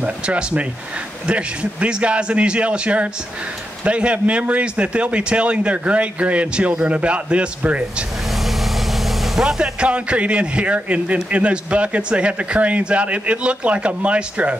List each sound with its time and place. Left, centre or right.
0.0 s a man's voice: right
9.2 s vehicle: centre
9.6 s a man's voice: right